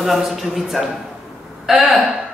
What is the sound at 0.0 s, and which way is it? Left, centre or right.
A man's voice, centre.